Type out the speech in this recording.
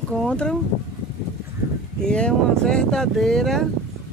Encontram e é uma verdadeira.